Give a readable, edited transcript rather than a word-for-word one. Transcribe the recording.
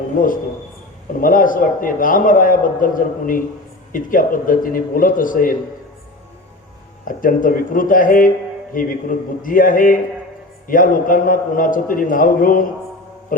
बोललो असतो, पण मला असं वाटते रामरायाबद्दल जर कोणी इतक्या पद्धतीने बोलत असेल, अत्यंत विकृत आहे, ही विकृत बुद्धी आहे. या लोकांना कोणाचं तरी नाव घेऊन.